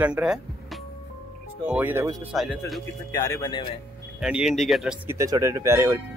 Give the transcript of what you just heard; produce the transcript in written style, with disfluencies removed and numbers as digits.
Cylinder है। और ये देखो इसके साइलेंसर जो कितने प्यारे बने हुए हैं। एंड ये इंडिकेटर्स कितने छोटे छोटे प्यारे। और।